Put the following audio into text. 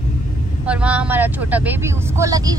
और वहाँ हमारा छोटा बेबी, उसको लगी।